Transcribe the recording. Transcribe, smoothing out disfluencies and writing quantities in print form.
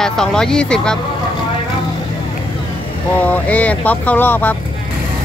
220 ครับ โอเอป๊อปเข้ารอบครับ